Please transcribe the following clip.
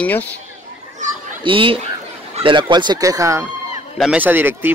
Niños y de la cual se queja la mesa directiva.